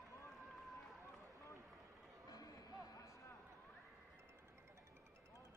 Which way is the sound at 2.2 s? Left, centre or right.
Left.